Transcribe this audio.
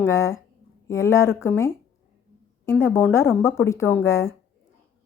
எல்லாருக்குமே இந்த போண்டா ரொம்ப பிடிக்குங்க.